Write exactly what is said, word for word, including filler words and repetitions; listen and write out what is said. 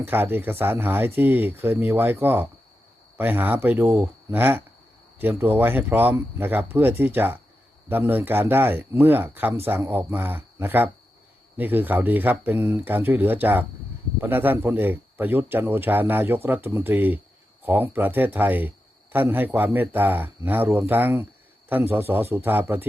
ขาดเอกสารหายที่เคยมีไว้ก็ ไปหาไปดูนะฮะเตรียมตัวไว้ให้พร้อมนะครับ เพื่อที่จะ ดำเนินการได้เมื่อคำสั่งออกมานะครับ นี่คือข่าวดีครับเป็นการช่วยเหลือจากพระท่านพลเอกประยุทธ์จันทร์โอชานายกรัฐมนตรีของประเทศไทย ท่านให้ความเมตตานะรวมทั้งท่านสสสุธาประที